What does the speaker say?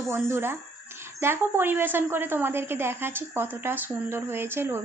বন্ধুরা দেখো, পরিবেশন করে তোমাদেরকে দেখাচ্ছি কতটা সুন্দর হয়েছে।